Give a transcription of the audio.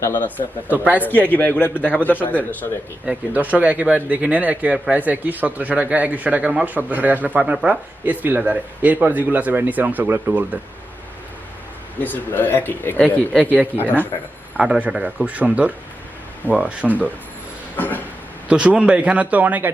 Colour আছে আপনার। তো প্রাইস কি একই ভাই? এগুলো একটু দেখাবো দর্শকদের। সব একই। একই। দর্শক একেবারে দেখে নেন, একেবারে প্রাইস একই, 1700 টাকা। 2100 টাকার মাল 1700 টাকা আসলে পাবেন আপনারা এসপি লেদারে। এরপর যেগুলো আছে ভাই, নিচের অংশগুলো একটু বলতেন। নিচের একই। একই, একই, একই না? 1800 টাকা। 1800 টাকা, খুব সুন্দর, ও সুন্দর। তো সুমন ভাই, এখানে তো অনেক।